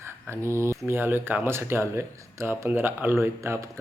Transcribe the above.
आणि मी आलो आहे कामासाठी आलो आहे, तर आपण जरा आलो आहे तर आपण.